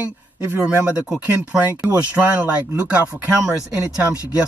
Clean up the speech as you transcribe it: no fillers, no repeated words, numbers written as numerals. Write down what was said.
If you remember the cocaine prank, he was trying to like look out for cameras anytime she gets